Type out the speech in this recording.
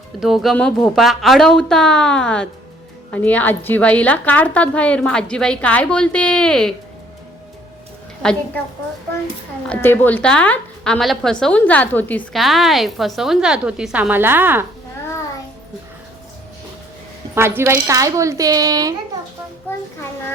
दोघं मग भोपळा अडवतात आणि आजीबाईला काढतात बाहेर. मग आजीबाई काय बोलते? ते बोलतात, आम्हाला फसवून जात होतीस काय? फसवून जात होतीस आम्हाला? आजीबाई काय बोलते? कोण खाणार?